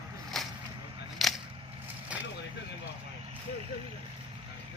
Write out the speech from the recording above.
ไม่ลูกอะไรเครื่องเงินบอกไป